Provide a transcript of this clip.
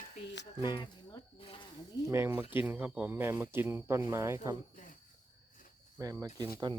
ปีก็ แมง ฆ่าไปหมดเนี่ยอันนี้ แมงมากินครับผม แมงมากินต้นไม้ครับ แมงมากินต้น